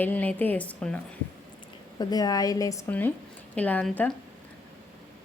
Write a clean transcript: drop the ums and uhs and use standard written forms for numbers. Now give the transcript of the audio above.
ఆయిల్ని అయితే వేసుకున్నా. కొద్దిగా ఆయిల్ వేసుకుని ఇలా అంతా.